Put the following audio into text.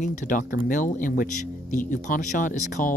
To Dr. Mill, in which the Upanishad is called.